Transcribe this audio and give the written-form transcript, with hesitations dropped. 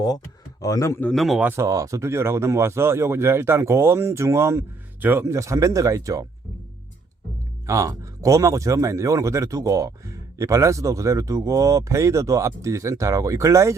넘어와서 스튜디오를 하고 넘어와서 요거 이제 일단 고음, 중음, 저음 이제 3밴드가 있죠. 고음하고 저음만 있는데 요거는 그대로 두고 이 밸런스도 그대로 두고 fader도 앞뒤 센터라고 이퀄라이저.